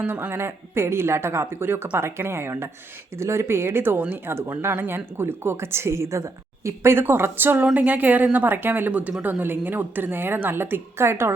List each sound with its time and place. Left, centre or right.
0.0 s speech: right
6.7 s speech: right
8.9 s speech: right